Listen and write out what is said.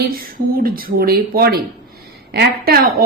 সুর ঝরে পড়ে। একটা।